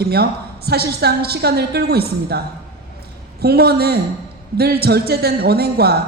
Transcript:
사실상 시간을 끌고 있습니다. 공무원은 늘 절제된 언행과